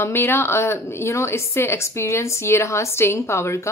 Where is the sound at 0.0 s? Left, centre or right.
Left.